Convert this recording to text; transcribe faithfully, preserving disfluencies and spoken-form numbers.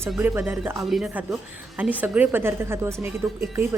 सगळे पदार्थ आवडीनं खातो आणि सगळे पदार्थ खातो असं नाही की तो एकही.